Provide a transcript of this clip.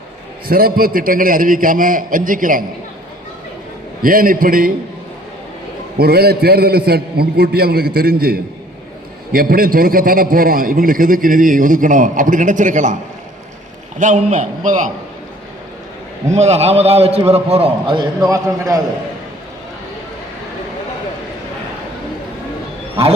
சிறப்பு திட்டங்களை அறிவிக்காம வஞ்சிக்கிறாங்க. ஏன் இப்படி? ஒருவேளை தேர்தல் ரிசல்ட் முன்கூட்டியே அவங்களுக்கு தெரிஞ்சு எப்படியும் துறக்கத்தானே போறோம், இவங்களுக்கு எதுக்கு நிதி ஒதுக்கணும் அப்படி நினைச்சிருக்கலாம். அதான் உண்மை. உண்மைதான், உண்மைதான். நாம தான் வெற்றி பெற போறோம், அது எந்த மாற்றமும் கிடையாது.